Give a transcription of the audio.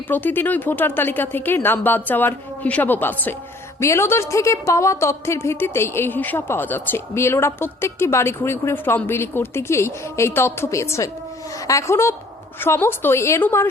প্রতিদিনই ভোটার তালিকা থেকে নাম বাদ যাওয়ার হিসাবও বাড়ছে। বিএলওদের থেকে পাওয়া তথ্যের ভিত্তিতেই এই হিসাব পাওয়া যাচ্ছে। বিএলওরা প্রত্যেকটি বাড়ি ঘুরে ঘুরে ফর্ম বিলি করতে গিয়েই এই তথ্য পেয়েছেন। এখনও সমস্ত।